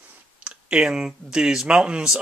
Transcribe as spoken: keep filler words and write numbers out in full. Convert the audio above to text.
In these mountains.